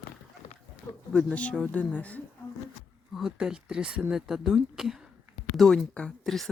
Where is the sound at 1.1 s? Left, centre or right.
Centre.